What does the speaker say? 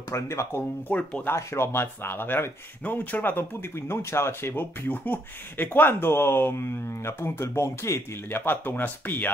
Prendeva con un colpo d'ascia e lo ammazzava, veramente. Non ci è arrivato a un punto in cui non ce la facevo più. E quando appunto il buon Kjetil gli ha fatto una spia.